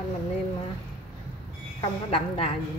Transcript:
Mình nêm không có đậm đà gì.